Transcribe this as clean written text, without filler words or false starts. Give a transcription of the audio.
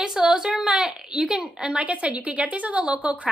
So those are my, you can, and like I said, you could get these at the local craft